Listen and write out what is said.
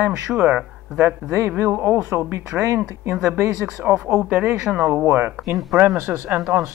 I am sure that they will also be trained in the basics of operational work in premises and on.